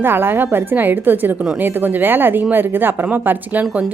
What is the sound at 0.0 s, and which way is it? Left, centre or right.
A woman's voice, right.